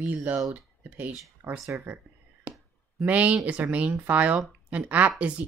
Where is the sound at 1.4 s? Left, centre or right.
Right.